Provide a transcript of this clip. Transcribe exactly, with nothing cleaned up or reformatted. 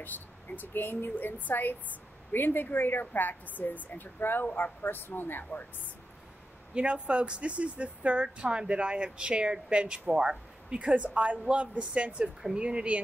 And to gain new insights, reinvigorate our practices, and to grow our personal networks. You know, folks, this is the third time that I have chaired Benchbar because I love the sense of community and